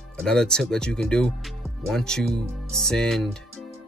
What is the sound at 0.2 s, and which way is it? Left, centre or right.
Speech, centre.